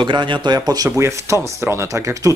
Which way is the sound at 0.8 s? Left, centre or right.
Right.